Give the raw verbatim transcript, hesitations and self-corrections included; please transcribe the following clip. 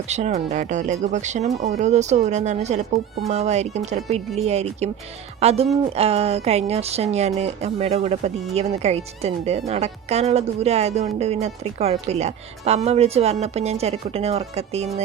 ഭക്ഷണമുണ്ട് കേട്ടോ. ലഘുഭക്ഷണം ഓരോ ദിവസവും ഓരോന്നാണ്. ചിലപ്പോൾ ഉപ്പുമാവായിരിക്കും, ചിലപ്പോൾ ഇഡ്ഡലി ആയിരിക്കും. അതും കഴിഞ്ഞ വർഷം ഞാൻ അമ്മയുടെ കൂടെ പതിയെ വന്ന് കഴിച്ചിട്ടുണ്ട്. നടക്കാനുള്ള ദൂരമായതുകൊണ്ട് പിന്നെ അത്രയ്ക്ക് കുഴപ്പമില്ല. അപ്പം അമ്മ വിളിച്ച് പറഞ്ഞപ്പോൾ ഞാൻ ചെറുക്കുട്ടനെ ഉറക്കത്തിൽ നിന്ന്.